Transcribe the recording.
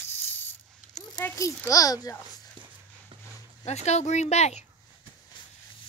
Let me take these gloves off. Let's go Green Bay.